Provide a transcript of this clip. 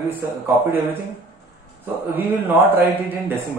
You copied everything? So we will not write it in decimal.